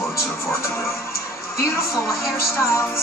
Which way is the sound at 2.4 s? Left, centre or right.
Left.